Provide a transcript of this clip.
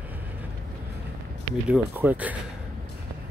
Let me do a quick